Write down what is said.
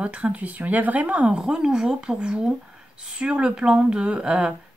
Votre intuition. Il y a vraiment un renouveau pour vous sur le plan de